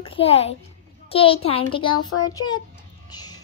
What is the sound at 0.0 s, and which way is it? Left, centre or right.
A child's voice, centre.